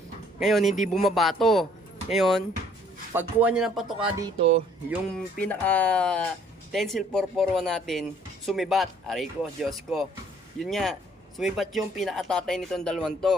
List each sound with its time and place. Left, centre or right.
0.3 s speech: centre
4.2 s speech: right
5.4 s speech: centre